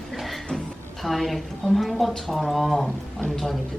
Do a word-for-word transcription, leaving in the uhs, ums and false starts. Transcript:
다이렉트 펌 한 것처럼 완전 이렇게.